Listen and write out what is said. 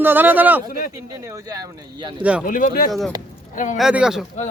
দাঁড়াও দাঁড়াও, যাও যাও, এদিকে আসো।